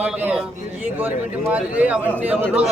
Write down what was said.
ఈ గవర్నమెంట్ మాదిరి అవన్నీ.